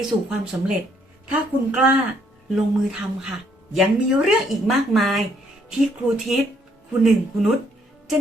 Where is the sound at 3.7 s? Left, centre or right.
Centre.